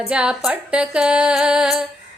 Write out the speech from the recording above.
ಪಟ್ಟಕ.